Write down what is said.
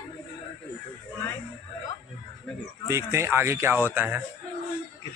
देखते हैं आगे क्या होता है।